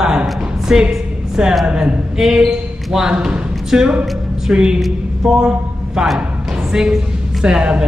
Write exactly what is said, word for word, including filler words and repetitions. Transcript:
Five, six, seven, eight, one, two, three, four, five, six, seven.